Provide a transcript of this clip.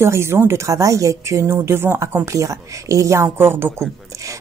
Horizons de travail que nous devons accomplir, et il y a encore beaucoup.